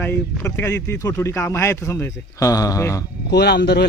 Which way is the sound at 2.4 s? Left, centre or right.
Left.